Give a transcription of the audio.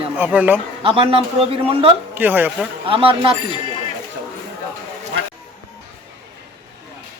আপনার নাম? আমার নাম প্রবীর মণ্ডল। কি হয় আপনার? আমার নাতি।